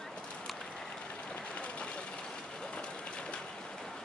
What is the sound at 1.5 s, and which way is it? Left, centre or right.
Vehicle, left.